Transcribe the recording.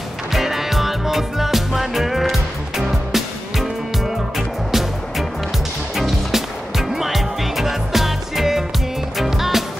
Then I almost lost my nerve. My fingers start shaking. I